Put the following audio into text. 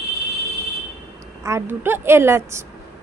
আর দুটো এলাচ।